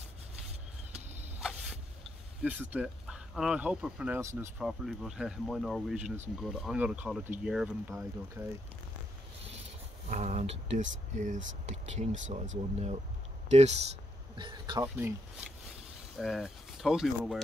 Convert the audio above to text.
This is the, and I hope I'm pronouncing this properly, but my Norwegian isn't good. I'm going to call it the Jerven bag, okay? And this is the king size one. Now, this caught me totally unaware.